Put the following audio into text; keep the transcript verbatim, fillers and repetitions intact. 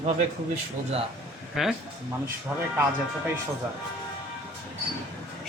ভাবে খুবই সোজা। হ্যাঁ, মানুষ ভাবে কাজ এতটাই সোজা।